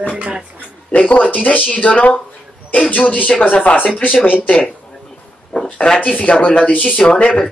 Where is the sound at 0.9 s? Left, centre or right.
Left.